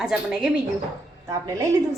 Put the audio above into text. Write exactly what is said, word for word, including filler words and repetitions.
આજે આપણને ગમી ગયું તો આપણે લઈ લીધું.